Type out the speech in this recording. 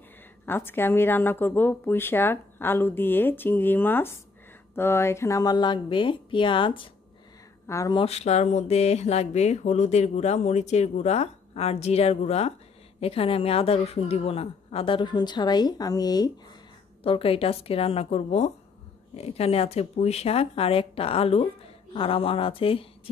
আজকে আমি রান্না করব পুঁই শাক আলু দিয়ে চিংড়ি মাছ। তো এখানে আমার লাগবে পেঁয়াজ, আর মশলার মধ্যে লাগবে হলুদের গুঁড়া, মরিচের গুঁড়া আর জিরার গুঁড়া। এখানে আমি আদা রসুন দিব না, আদা রসুন ছাড়াই আমি এই তরকারিটা আজকে রান্না করব। এখানে আছে পুঁই শাক আর একটা আলু, আর আমার আছে।